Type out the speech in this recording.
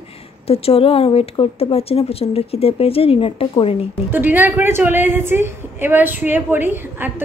তো চলো, আর ওয়েট করতে পারছি না, প্রচণ্ড খিদে পেয়েছে, ডিনারটা করে নিই। তো ডিনার করে চলে এসেছি, এবার শুয়ে পড়ি, আর তো।